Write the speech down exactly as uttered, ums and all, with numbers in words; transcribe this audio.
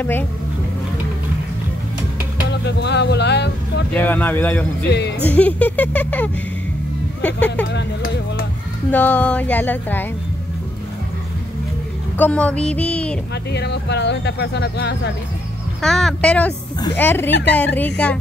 Ve. Solo que con esa volada. Llega Navidad yo sin ti. Sí. No, ya lo traen. Como vivir. Más dijéramos para doscientas personas con esa salita. Ah, pero es rica, es rica.